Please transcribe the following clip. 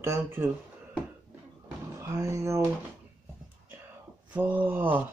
Down to final four.